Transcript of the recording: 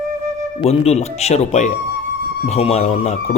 1 ಲಕ್ಷ ರೂಪಾಯಿ ಬಹುಮಾನವನ್ನು.